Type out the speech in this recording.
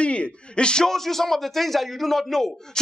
It. It shows you some of the things that you do not know.